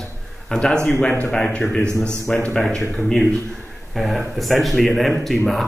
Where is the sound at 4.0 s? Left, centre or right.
Centre.